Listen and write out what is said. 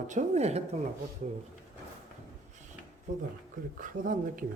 전에 했던 아파트보다 그리 크다는 느낌이.